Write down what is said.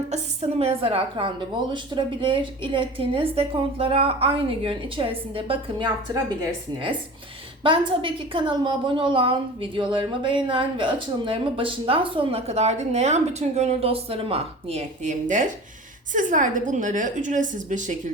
Asistanıma yazarak randevu oluşturabilir, ilettiğiniz dekontlara aynı gün içerisinde bakım yaptırabilirsiniz. Ben tabii ki kanalıma abone olan, videolarımı beğenen ve açılımlarımı başından sonuna kadar dinleyen bütün gönül dostlarıma niyetliyimdir. Sizler de bunları ücretsiz bir şekilde